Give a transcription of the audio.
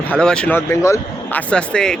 ভালোবাসে নর্থ বেঙ্গল। আস্তে আস্তে।